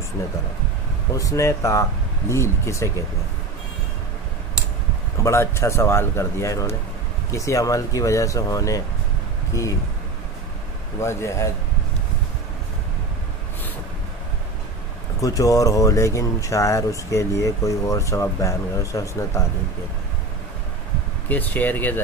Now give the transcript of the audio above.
हुस्न तलब। हुस्न तालील किसे कहते हैं? बड़ा अच्छा सवाल कर दिया इन्होंने। किसी अमल की वजह से होने की वजह कुछ और हो, लेकिन शायर उसके लिए कोई और सबब बयान करे, उसे हुस्न तालील कहते हैं। किस शेर के।